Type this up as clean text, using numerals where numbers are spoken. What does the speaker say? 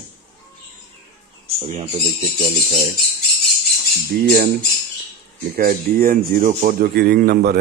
और यहाँ पे देखिए क्या लिखा है, DN लिखा है, DN04, जो कि रिंग नंबर है।